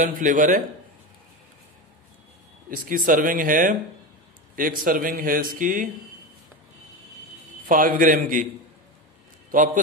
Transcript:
Flavour है। इसकी serving है, एक सर्विंग है इसकी 5 ग्राम की। तो आपको।